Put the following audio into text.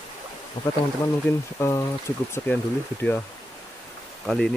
Oke teman-teman, mungkin cukup sekian dulu video kali ini.